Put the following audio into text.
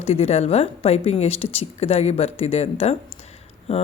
ನೋಡ್ತಿದ್ದೀರಲ್ವ, piping ಎಷ್ಟು ಚಿಕ್ಕದಾಗಿ ಬರ್ತಿದೆ ಅಂತ.